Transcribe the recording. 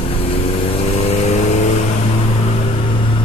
(no speech)